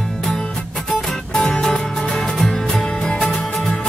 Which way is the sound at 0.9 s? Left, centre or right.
Centre.